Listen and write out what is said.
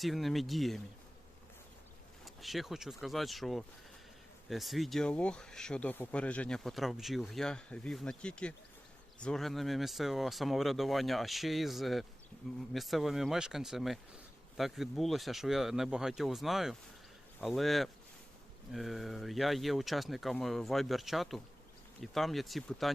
Агресивними діями. Ще хочу сказати, що свій діалог щодо попередження потрав бджіл я вів не тільки з органами місцевого самоврядування, а ще й з місцевими мешканцями. Так відбулося, що я не багатьох знаю, але я є учасником вайбер-чату, і там я ці питання.